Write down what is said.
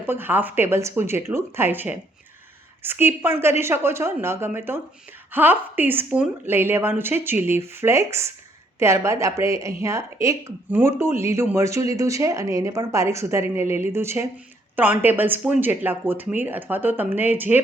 લગભગ half table spoon જેટલું થાય છે. સ્કીપ પણ કરી શકો છો ન ગમે તો. હાફ ટીસ્પૂન લઈ લેવાનું છે ચીલી ફ્લેક્સ. ત્યારબાદ આપણે અહીંયા એક મોટું લીલું મરચું લીધું છે અને એને પણ બારીક સુધારીને લઈ લીધું છે. 3 ટેબલ સ્પૂન જેટલા કોથમીર અથવા તો તમને જે